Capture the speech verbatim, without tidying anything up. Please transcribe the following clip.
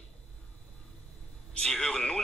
Sie hören nun.